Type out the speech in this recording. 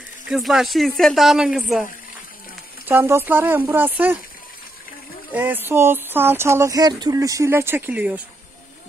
Kızlar, Şinsel Dağ'ın kızı. Can dostlarım, burası sos, salçalık, her türlü şeyler çekiliyor.